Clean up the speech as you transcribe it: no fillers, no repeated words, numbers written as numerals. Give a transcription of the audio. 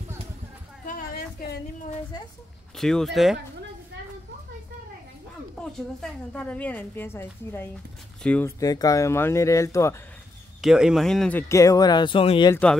Cada vez que venimos es eso. Sí, usted. Pero cuando uno se tarda un poco, ahí está regañando. Ah, pucha, ustedes tan tarde viene, empieza a decir ahí. Si usted cae mal, mire, él todavía. Que, imagínense qué horas son y él todavía.